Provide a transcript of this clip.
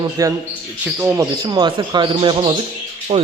Diyen çift olmadığı için maalesef kaydırma yapamadık. O